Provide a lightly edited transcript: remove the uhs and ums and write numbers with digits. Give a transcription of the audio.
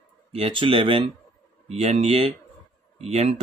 H11 Na N.